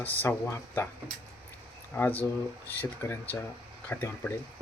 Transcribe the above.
सहावा हप्ता आज शेतकऱ्यांच्या खात्यावर पडेल.